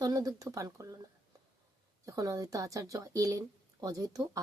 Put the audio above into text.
স্তন্যদুগ্ধ পান করলো না। যখন অদ্বৈত আচার্য এলেন, অদ্বৈত।